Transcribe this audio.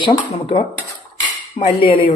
ശേഷം നമുക്ക് മല്ലിയില.